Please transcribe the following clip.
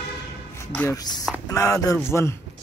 There's another one.